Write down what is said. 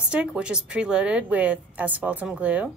Stick, which is preloaded with Asphaltum glue.